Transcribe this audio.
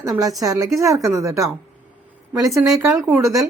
നമ്മൾ അച്ചാറിലേക്ക് ചേർക്കുന്നത് കേട്ടോ. വെളിച്ചെണ്ണയേക്കാൾ കൂടുതൽ